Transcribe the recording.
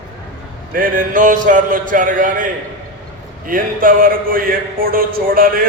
నేను ఎన్నోసార్లు వచ్చాను కానీ ఇంతవరకు ఎప్పుడూ చూడలేదు.